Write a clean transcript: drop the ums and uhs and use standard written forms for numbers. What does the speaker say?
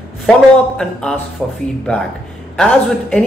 Follow up and ask for feedback. As with any